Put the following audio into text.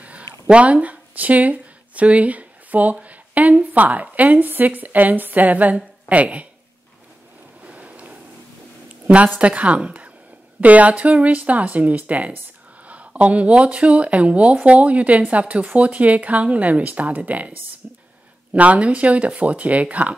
1, 2, 3, 4, and 5, and 6, and 7, 8. That's the count. There are two restarts in this dance. On wall 2 and wall 4, you dance up to 48 count, then restart the dance. Now let me show you the 48 count.